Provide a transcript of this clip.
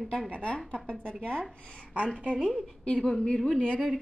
తింటాం కదా తప్పనిసరిగా. అందుకని ఇదిగో మీరు నేరేడు.